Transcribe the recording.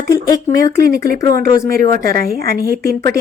एकमेव clinically proven rosemary water आहे आणि हे 3 पट.